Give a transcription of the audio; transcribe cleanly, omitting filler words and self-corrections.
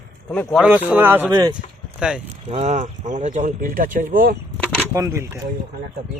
তুমি গরমের সময় আসবে। তাই? হ্যাঁ, আমরা যখন বিলটা ছেঁচবো। কোন বিলটা? ওই ওখানে একটা বিল।